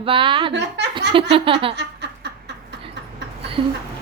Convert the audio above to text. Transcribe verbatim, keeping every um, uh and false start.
บ้าน